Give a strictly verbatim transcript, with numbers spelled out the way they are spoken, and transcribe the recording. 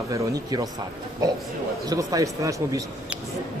Weroniki Rosati. O, Że dostajesz scenariusz, mówisz,